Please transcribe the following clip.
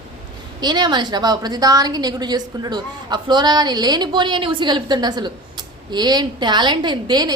ఈయనే మనిషి రా బాబు, ప్రతిదానికి నెగిటివ్ చేసుకుంటాడు. ఆ ఫ్లోరా కానీ లేనిపోని అని ఉసిగలుపుతుండు. అసలు ఏం టాలెంట్ దేని.